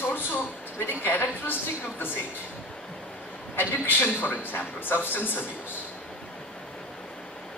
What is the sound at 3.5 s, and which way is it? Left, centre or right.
A man's voice, left.